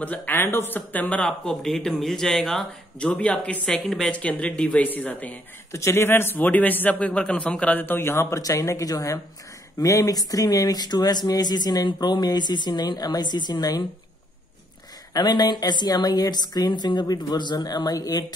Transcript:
मतलब end of सितंबर आपको update मिल जाएगा जो भी आपके सेकंड बैच के अंदर डिवाइसेस आते हैं। तो चलिए फ्रेंड्स, वो डिवाइसेस आपको एक बार कंफर्म करा देता हूँ। यहाँ पर चाइना के जो है Mi Mix 3, Mi Mix 2S, Mi CC9 Pro, Mi CC9, Mi CC9, Mi 9 SE, Mi 8 screen fingerprint version, Mi 8।